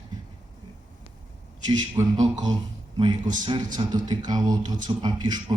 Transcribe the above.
Dziś głęboko mojego serca dotykało to, co papież